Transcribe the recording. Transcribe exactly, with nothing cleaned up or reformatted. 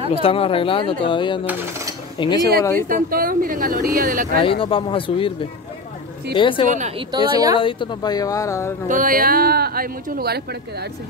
Lo están arreglando todavía, no. En ese voladito. Aquí están todos, miren, a la orilla de la calle. Ahí nos vamos a subir, ve. Sí, ese, funciona. Y todo ese allá, voladito nos va a llevar a dar una todo allá hay muchos lugares para quedarse.